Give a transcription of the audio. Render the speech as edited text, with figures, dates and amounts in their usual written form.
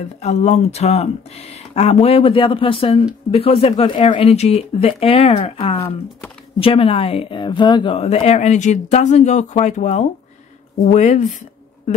A long term. Where with the other person, because they've got air energy, the air, Gemini, Virgo, the air energy doesn't go quite well with the